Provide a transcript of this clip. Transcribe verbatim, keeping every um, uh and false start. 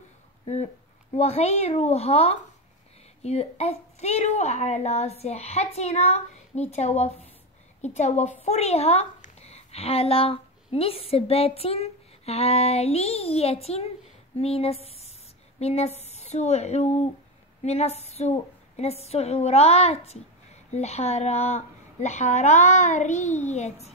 وغيرها يؤثر على صحتنا لتوفرها على نسبة عالية من من السعو من السو من السعرات الحرارية.